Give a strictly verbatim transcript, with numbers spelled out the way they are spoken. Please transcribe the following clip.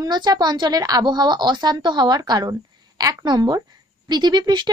নিম্নচাপ অঞ্চলের আবহাওয়া অশান্ত হওয়ার কারণ। এক নম্বর, পৃথিবী পৃষ্ঠের।